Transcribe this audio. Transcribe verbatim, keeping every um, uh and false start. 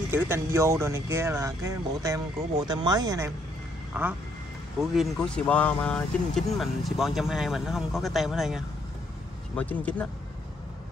Chữ Tenzo đồ này kia là cái bộ tem của bộ tem mới nha anh em. Đó, của Gin của Sibo mà chín mươi chín mình, Sibo một trăm hai mươi mình nó không có cái tem ở đây nha. Sibo chín mươi chín đó.